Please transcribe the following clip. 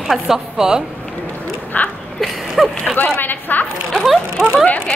حالصفة. Huh? I'm going to my next class? Uh-huh. Okay.